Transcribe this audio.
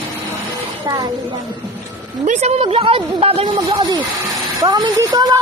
Tayo lang. Bilisan mo maglakad. Bagal mo maglakad eh. Baka kami dito.